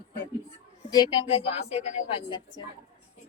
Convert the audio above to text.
যেখানকার জিনিস সেখানে ভালো লাগছে।